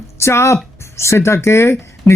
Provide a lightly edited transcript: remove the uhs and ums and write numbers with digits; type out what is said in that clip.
চাপ সেটাকে।